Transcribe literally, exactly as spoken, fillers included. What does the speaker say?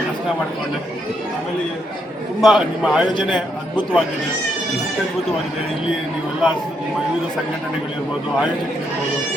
ದರ್ಶನ ಮಾಡಿಕೊಂಡೆ. ಆಮೇಲೆ ತುಂಬ ನಿಮ್ಮ ಆಯೋಜನೆ ಅದ್ಭುತವಾಗಿದೆ, ಅತ್ಯದ್ಭುತವಾಗಿದೆ. ಇಲ್ಲಿ ನೀವೆಲ್ಲ ನಿಮ್ಮ ವಿವಿಧ ಸಂಘಟನೆಗಳಿರ್ಬೋದು, ಆಯೋಜಕರಿರ್ಬೋದು.